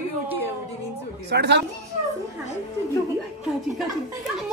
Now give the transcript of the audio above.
7.5।